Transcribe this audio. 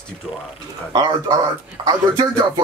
Stick to our locality. I go change am for.